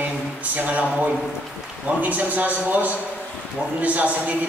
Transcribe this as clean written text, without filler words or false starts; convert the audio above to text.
Siangala moi. Wauneki Semsasi Kos, wauneki sasi Lady